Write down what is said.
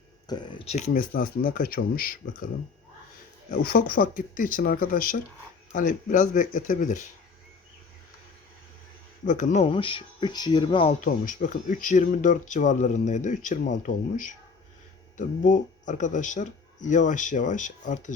Çekim esnasında kaç olmuş bakalım. Ya ufak ufak gittiği için arkadaşlar hani biraz bekletebilir. Bakın ne olmuş? 3.26 olmuş. Bakın 3.24 civarlarındaydı. 3.26 olmuş. Tabi bu arkadaşlar yavaş yavaş artacak.